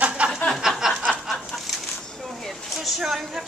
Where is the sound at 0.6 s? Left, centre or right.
Centre.